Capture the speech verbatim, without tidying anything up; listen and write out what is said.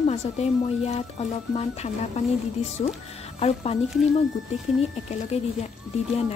মাজতে মই ইয়াত অলপমান ঠাণ্ডা পানী দি দিছোঁ আৰু পানীখিনি মই গোটেইখিনি একেলগে দি দিয়া দি দিয়া নাই।